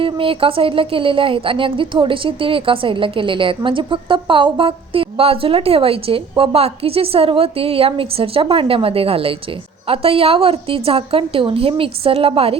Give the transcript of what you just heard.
मी एका साईडला केलेले आहेत आणि अगदी थोडेसे तीळ एका साईडला केलेले आहेत. म्हणजे फक्त पावभाग तीळ बाजूला ठेवायचे व बाकीचे सर्व तीळ या मिक्सरच्या भांड्यामध्ये घालायचे. आता यावरती झाकण ठेवून हे मिक्सरला बारीक.